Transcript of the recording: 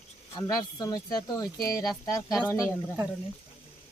আমরা সমস্যা তো হচ্ছে রাস্তার কারণে আমরা। কারণে।